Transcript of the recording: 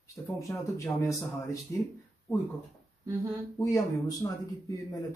İşte fonksiyonel tıp camiası hariç diyeyim, uyku. Uyuyamıyor musun? Hadi git bir melatonin.